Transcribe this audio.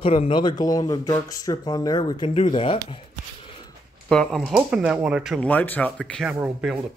Put another glow-in-the-dark strip on there, we can do that. But I'm hoping that when I turn the lights out, the camera will be able to